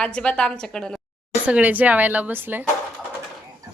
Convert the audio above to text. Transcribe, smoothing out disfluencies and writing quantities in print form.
अजिबात आमच्याकडं नाही. सगळे जेवायला बसले.